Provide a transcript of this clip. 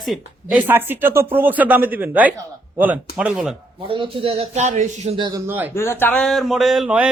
এই সাকসিডটা তো প্রোবক্সের দামে দিবেন, রাইট? বলেন, মডেল বলেন। মডেল হচ্ছে 2004, রেজিস্ট্রেশন 2009। 2004-এর মডেল, 9।